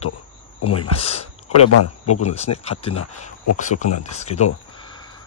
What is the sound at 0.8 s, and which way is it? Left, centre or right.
Speech, centre.